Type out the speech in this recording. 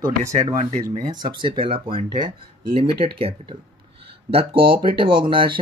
तो डिसएडवांटेज में सबसे पहला पॉइंट है limited capital. The cooperative organisation.